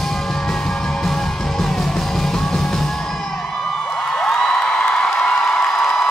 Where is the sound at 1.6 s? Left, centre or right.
Centre.